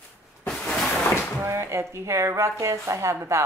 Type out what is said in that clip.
If you hear a ruckus, I have about